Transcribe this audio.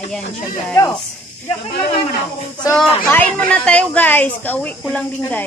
Ayan siya, guys. So, kain muna tayo, guys. Kauwi ko lang din, guys.